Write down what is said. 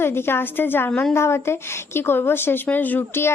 এদিকে আসতে জার্মান ধাবাতে কি করব, শেষমেশ রুটি।